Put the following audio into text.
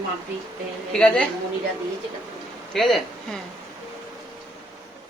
ঠিক আছে? মনিরা দিয়েছে। ঠিক আছে। হুম।